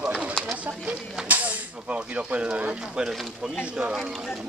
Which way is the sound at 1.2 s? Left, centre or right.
Right.